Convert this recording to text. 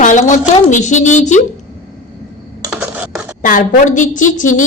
ভালো মতো মিশিয়ে নিয়েছি। তারপর দিচ্ছি চিনি।